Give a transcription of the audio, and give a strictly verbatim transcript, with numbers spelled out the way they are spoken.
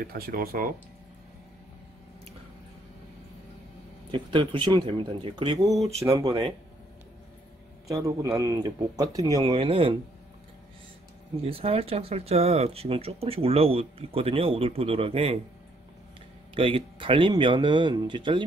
다시 넣어서 이제 그대로 두시면 됩니다. 이제 그리고 지난번에 자르고 난 이제 목 같은 경우에는 이게 살짝 살짝 지금 조금씩 올라오고 있거든요. 오돌토돌하게. 그러니까 이게 달린 면은 이제 잘린